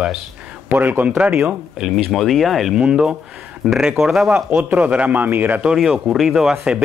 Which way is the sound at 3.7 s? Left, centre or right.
Centre.